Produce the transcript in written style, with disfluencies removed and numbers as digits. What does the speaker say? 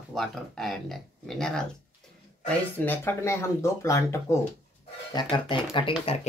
water and minerals. तो इस method में हम दो प्लांट को क्या करते हैं, कटिंग करके।